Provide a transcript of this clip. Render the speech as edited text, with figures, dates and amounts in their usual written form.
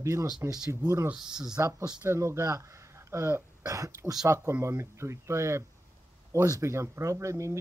Stabilnost, nesigurnost zaposlenoga u svakom momentu i to je ozbiljan problem i mi